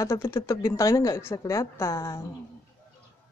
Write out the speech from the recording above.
Tapi tetap bintangnya nggak bisa kelihatan.